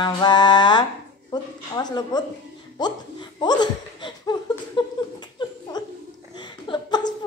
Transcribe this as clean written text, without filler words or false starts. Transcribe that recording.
Wah, Put, awas lo Put. Put, Put. Put. Lepas.